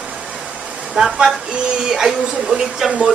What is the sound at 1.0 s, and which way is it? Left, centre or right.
A woman's voice, centre.